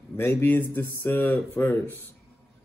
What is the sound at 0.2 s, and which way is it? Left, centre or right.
Mantra, left.